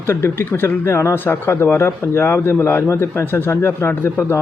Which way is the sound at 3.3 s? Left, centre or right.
Left.